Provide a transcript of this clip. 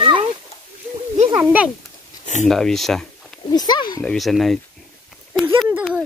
Disandeng. Nggak bisa. Bisa? Nggak bisa naik. Diam tuh.